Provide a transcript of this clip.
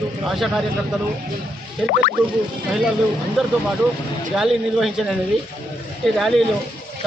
ఆశా కార్యకర్తలు, self help group మహిళలు అందరితో పాటు ర్యాలీ నిర్వహించనున్నది. ఈ ర్యాలీలో.